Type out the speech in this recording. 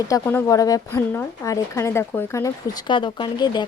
এটা কোনো বড় ব্যাপার নয়। আর এখানে দেখো, এখানে ফুচকা দোকানকে।